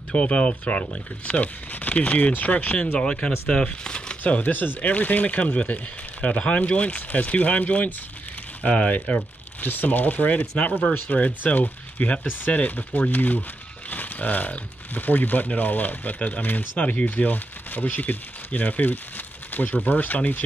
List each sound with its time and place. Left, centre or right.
0.1 s speech: left
1.7 s speech: left
3.0 s speech: left
3.8 s a sound: left
4.2 s speech: left
7.0 s speech: left
10.9 s speech: left
16.2 s speech: left
16.4 s speech: left